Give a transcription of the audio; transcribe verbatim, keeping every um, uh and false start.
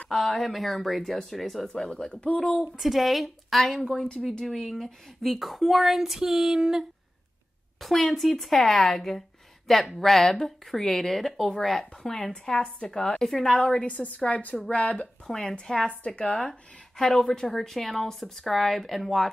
Uh, I had my hair in braids yesterday, so that's why I look like a poodle. Today, I am going to be doing the quarantine planty tag that Reb created over at Plantastica. If you're not already subscribed to Reb Plantastica, head over to her channel, subscribe, and watch.